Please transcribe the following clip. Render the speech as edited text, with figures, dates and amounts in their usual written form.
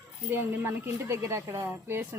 ఇదే అండి మనకి ఇంటి దగ్గర అక్కడ ప్లేస్.